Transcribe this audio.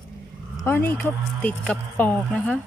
อ๋อนี่เขาติดกับปอกนะคะ